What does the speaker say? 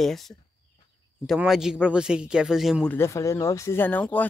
Essa. Então uma dica para você que quer fazer muda da Phalaenopsis é não cortar.